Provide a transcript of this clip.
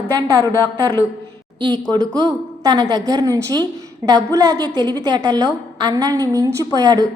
వద్దంటారు డాక్టర్లు. ఈ కొడుకు తన దగ్గర నుంచి డబ్బులాగే తెలివితేటల్లో అన్నల్ని మించిపోయాడు.